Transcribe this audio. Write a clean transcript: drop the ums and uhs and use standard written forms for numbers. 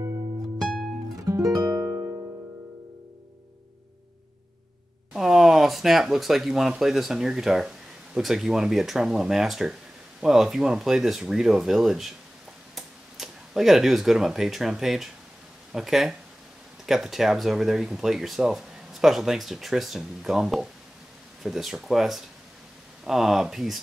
Oh, snap. Looks like you want to play this on your guitar. Looks like you want to be a tremolo master. Well, if you want to play this Rito Village, all you got to do is go to my Patreon page. Okay? Got the tabs over there. You can play it yourself. Special thanks to Tristan Gumbel for this request. Peace.